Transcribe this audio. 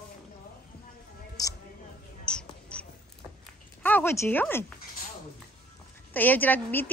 હા, હોજી હો, તો એ જરાક બીતી.